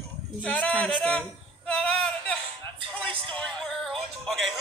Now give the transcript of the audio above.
Which is kind of scary. Toy Story World. Okay.